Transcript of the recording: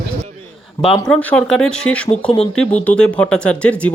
বামফ্রন্ট সরকারের শেষ মুখ্যমন্ত্রী বুদ্ধদেব ভট্টাচার্যের জীবন।